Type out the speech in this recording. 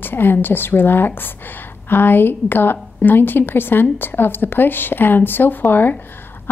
And just relax. I got 19% of the push, and so far.